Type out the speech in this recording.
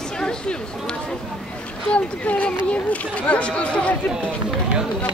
Там.